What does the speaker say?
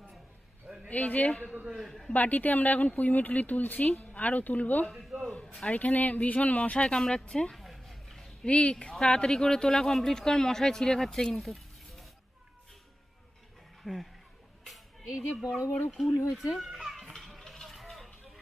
এই যে বাটিতে আমরা এখন পুঁইমিটুলি তুলছি, আরও তুলবো। আর এখানে ভীষণ মশায় কামড়াচ্ছে। রিক তাড়াতাড়ি করে তোলা কমপ্লিট কর, মশায় ছিঁড়ে খাচ্ছে কিন্তু। এই যে বড় বড় কুল হয়েছে।